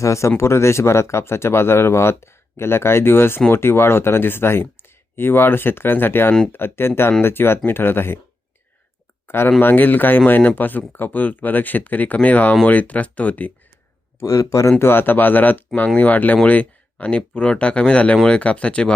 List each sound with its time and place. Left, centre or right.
0.0 s speech: left
9.2 s speech: left
14.2 s speech: left
14.8 s speech: left; by 18.9 s centre